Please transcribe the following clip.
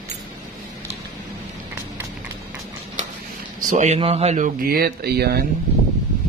So, ayan mga kalugit. Ayan.